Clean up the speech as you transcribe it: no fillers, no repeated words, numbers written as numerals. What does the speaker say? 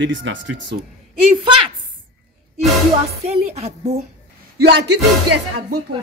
This na street so. In fact, if you are selling agbo, you are giving guests agbo to.